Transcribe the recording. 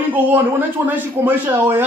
Uone wananchi wanaishi kwa maisha ya.